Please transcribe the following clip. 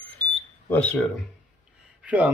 Basıyorum. Şu an.